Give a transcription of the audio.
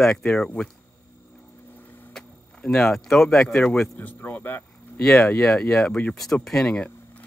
Back there with. No, throw it back there with. Just throw it back? Yeah, but you're still pinning it.